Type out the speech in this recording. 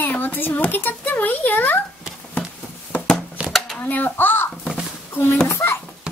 私負けちゃってもいいよな。ね、あ、ごめんなさい。